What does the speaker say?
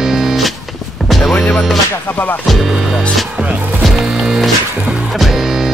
Te voy llevando la caja para abajo de mientras. Jefe.